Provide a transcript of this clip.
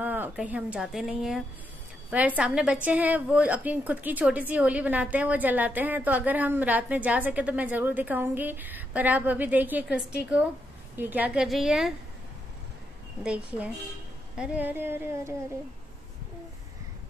कहीं हम जाते नहीं हैं, पर सामने बच्चे हैं, वो अपनी खुद की छोटी सी होली बनाते हैं, वो जलाते हैं। तो अगर हम रात में जा सके तो मैं ज़रूर दिखाऊंगी। पर आप अभी देखिए क्रिस्टी को, ये क्या कर रही है, देखिए। अरे अरे अरे अरे अरे।